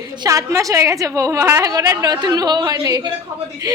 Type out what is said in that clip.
7 মাস হয়ে গেছে বৌমা, এখন আর নতুন বৌমা নেই। খবর দিচ্ছে।